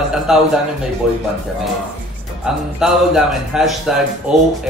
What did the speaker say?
Ang tawag namin, may boy band kami. Ang tawag namin, #OMBS.